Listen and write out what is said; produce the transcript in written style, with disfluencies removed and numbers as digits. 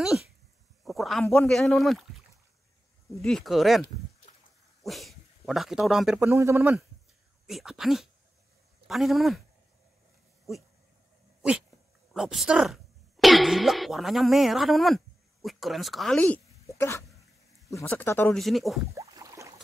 Nih, kura-kura Ambon kayaknya teman-teman. Widih, keren. Wih, wadah kita udah hampir penuh nih teman-teman. Wih, apa nih? Apa nih teman-teman? Wih, wih, lobster. Wih, gila, warnanya merah teman-teman. Wih, keren sekali. Oke lah. Wih, masa kita taruh di sini? Oh.